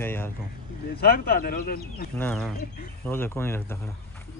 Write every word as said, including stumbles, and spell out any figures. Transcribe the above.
यार तू। सकता रोजे ना रोजे कौन नहीं रखता खड़ा।